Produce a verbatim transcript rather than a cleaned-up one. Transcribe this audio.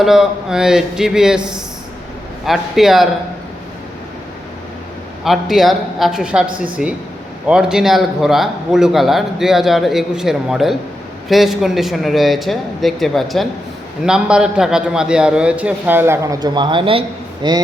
হলো টিভিএস আর টি আর আর টি আর একশো ষাট সিসি, অরিজিনাল ঘোড়া, ব্লু কালার, দুই হাজার একুশের মডেল, ফ্রেশ কন্ডিশনে রয়েছে, দেখতে পাচ্ছেন। নাম্বারের টাকা জমা দেওয়া রয়েছে, ফাইল এখনও জমা হয় নাই।